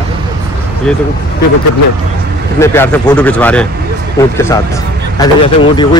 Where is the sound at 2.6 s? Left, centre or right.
Centre.